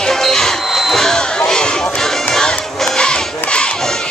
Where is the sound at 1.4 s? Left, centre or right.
Centre.